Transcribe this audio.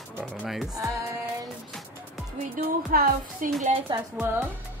Oh, nice. And we do have singlets as well.